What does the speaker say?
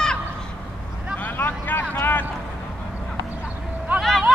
Locker.